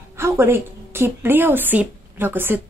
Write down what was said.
เฮาก็ได้คลิปเรียว 10 แล้วก็ส